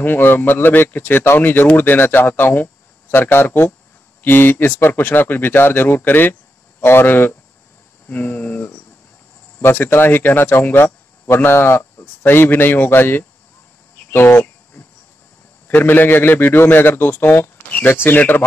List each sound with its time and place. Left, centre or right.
0.0 s a man's voice: left
1.5 s a man's voice: left
8.1 s cricket: left
9.6 s a man's voice: left
15.7 s a man's voice: left